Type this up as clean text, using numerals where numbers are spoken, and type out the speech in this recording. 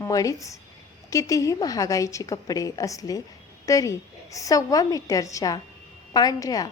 मणीच. कितीही महागाईचे कपडे असले तरी 1.25 मीटरच्या पांढऱ्या.